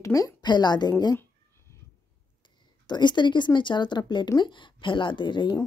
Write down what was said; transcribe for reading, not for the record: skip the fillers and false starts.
में फैला देंगे। तो इस तरीके से मैं चारों तरफ प्लेट में फैला दे रही हूँ।